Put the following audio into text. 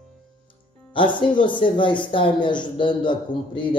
Assim você vai estar me ajudando a cumprir